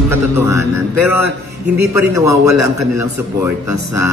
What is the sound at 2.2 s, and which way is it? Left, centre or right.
Speech, right.